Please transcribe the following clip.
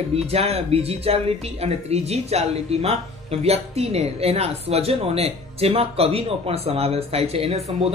બીજી ચાર લીટી અને ત્રીજી ચાર લીટીમાં વ્યક્તિને, એના સ્વજનોને, જેમાં કવિનો પણ સમાવેશ થાય છે, એને સંબોધન.